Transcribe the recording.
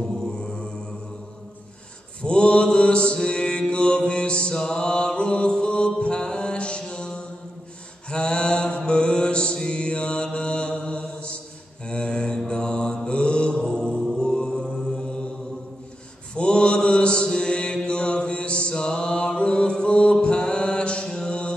World. For the sake of his sorrowful passion, have mercy on us and on the whole world. For the sake of his sorrowful passion,